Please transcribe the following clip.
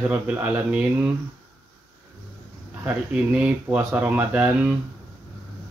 Rabbil alamin. Hari ini puasa Ramadan.